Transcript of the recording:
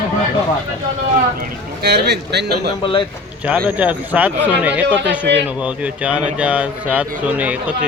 4731 રૂપિયાનો ભાવ થયો, 4731.